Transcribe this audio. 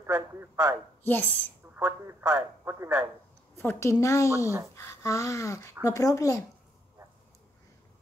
25. Yes. 45, 49. 49. Ah, no problem.